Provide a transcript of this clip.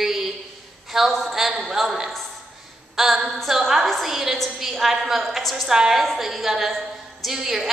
Health and wellness. So obviously, you know, I promote exercise, that you gotta do your